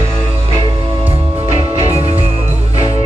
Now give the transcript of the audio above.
(no speech)